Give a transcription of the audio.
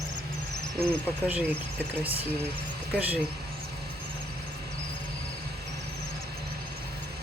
Ну, покажи, який ти красивий. Покажи.